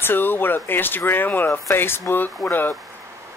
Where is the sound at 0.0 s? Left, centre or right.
Left.